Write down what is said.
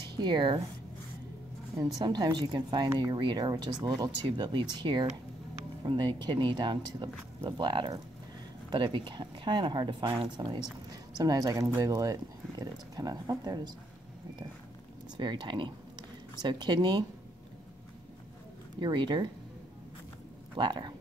Here, and sometimes you can find the ureter, which is the little tube that leads here from the kidney down to the bladder. But it'd be kind of hard to find on some of these. Sometimes I can wiggle it and get it to kind of, oh, there it is, right there. It's very tiny. So kidney, ureter, bladder.